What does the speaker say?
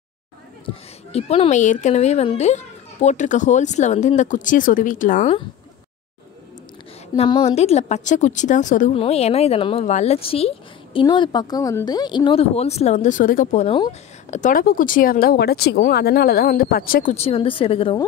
இப்போ நம்ம ஏற்கனவே வந்து போட்டிருக்க ஹோல்ஸில் வந்து இந்த குச்சியை சொருவிக்கலாம். நம்ம வந்து இதில் பச்சை குச்சி தான் சொருகணும். ஏன்னா இதை நம்ம வளைச்சி இன்னொரு பக்கம் வந்து இன்னொரு ஹோல்ஸில் வந்து சொருக போகிறோம். தொடப்பு குச்சியாக இருந்தால் உடச்சிக்கும், அதனால தான் வந்து பச்சை குச்சி வந்து சொருகிறோம்.